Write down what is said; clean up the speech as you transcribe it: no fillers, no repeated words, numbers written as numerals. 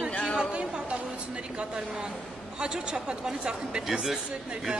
Հարկային պարտավորությունների կատարման հաջորդ շաբաթվանից արդեն պետք է սկսեք ներկայացնել։